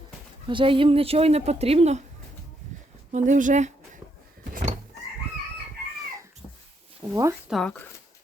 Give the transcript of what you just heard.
Вже їм нічого й не потрібно. Вони вже. О, так.